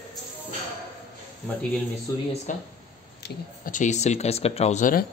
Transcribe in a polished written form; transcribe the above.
Material Missouri है इसका, ठीक है। अच्छा, ये सिल्क का इसका ट्राउज़र है।